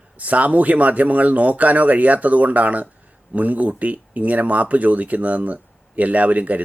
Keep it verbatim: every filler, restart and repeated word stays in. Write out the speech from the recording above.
സാമൂഹ്യ മാധ്യമങ്ങൾ നോക്കാനോ കഴിയാത്തതുകൊണ്ടാണ് മുൻകൂട്ടി ഇങ്ങനെ മാപ്പ് ചോദിക്കുന്നതെന്ന് എല്ലാവരും കരുതി.